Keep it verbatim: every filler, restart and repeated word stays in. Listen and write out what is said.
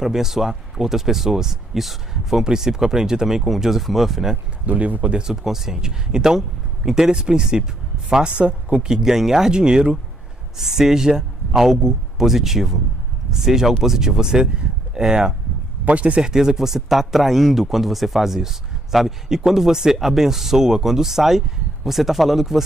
Para abençoar outras pessoas. Isso foi um princípio que eu aprendi também com o Joseph Murphy, né, do livro Poder Subconsciente. Então, entenda esse princípio. Faça com que ganhar dinheiro seja algo positivo. Seja algo positivo. Você é, pode ter certeza que você está atraindo quando você faz isso, sabe? E quando você abençoa, quando sai, você está falando que você